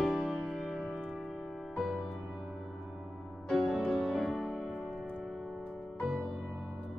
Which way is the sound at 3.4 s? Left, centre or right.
Centre.